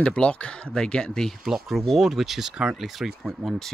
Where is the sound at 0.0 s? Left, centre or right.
Left.